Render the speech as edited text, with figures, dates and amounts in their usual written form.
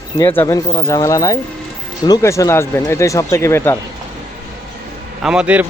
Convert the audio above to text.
নিয়ে যাবেন, কোনো ঝামেলা নাই। লোকেশনে আসবেন, এটাই সব থেকে বেটার। আমাদের।